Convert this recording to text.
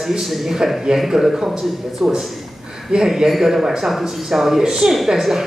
即使你很严格的控制你的作息，你很严格的晚上不吃宵夜，但是。